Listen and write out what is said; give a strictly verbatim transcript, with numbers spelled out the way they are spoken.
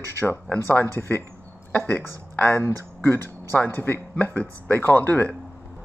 Literature and scientific ethics and good scientific methods. They can't do it.